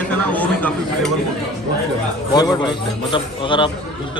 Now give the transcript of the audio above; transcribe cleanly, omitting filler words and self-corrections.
है ना, वो भी काफ़ी फ्लेवरफुल, बहुत ज़बरदस्त है। मतलब अगर आप उसके